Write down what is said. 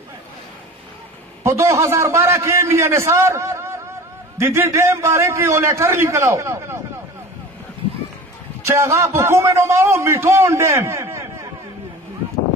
په 2012 کې میا نثار د دې ډیم باره کې یو لیټر لیکلو چې هغه په کومه نوم و؟ میټون ډیم.